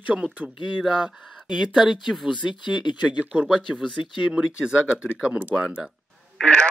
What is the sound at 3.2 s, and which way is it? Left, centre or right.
A man's voice, centre.